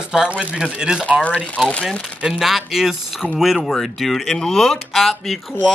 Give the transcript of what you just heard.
Start with, because it is already open, and that is Squidward, dude. And look at the quality.